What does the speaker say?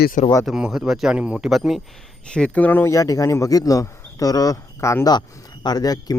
सर्वात महत्त्वाची आणि मोठी बातमी शेतकरी मित्रांनो, या ठिकाणी बघितलं तर कांदा अर्ध्या किमतीत.